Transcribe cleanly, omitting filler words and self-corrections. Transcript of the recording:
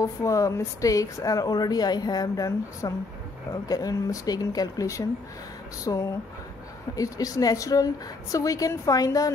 Of mistakes, and already I have done some mistake in calculation, so it's natural. So we can find the